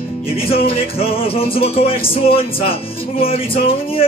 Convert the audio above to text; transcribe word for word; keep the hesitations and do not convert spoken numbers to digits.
Nie widzą mnie krążąc wokół jak słońca, mgławicą nie.